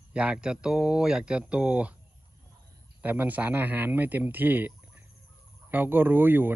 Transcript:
อยากจะโต อยากจะโต แต่มันสารอาหารไม่เต็มที่ เราก็รู้อยู่